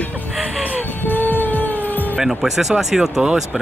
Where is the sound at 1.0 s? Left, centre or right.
Left.